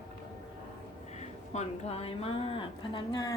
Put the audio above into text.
ผ่อนคลายมาก พนักงาน